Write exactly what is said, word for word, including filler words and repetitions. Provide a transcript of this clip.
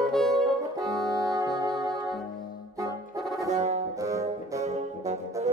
(no speech)